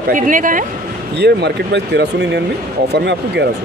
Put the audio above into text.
कितने का है ये? Market price 1399, offer में आपको 1100।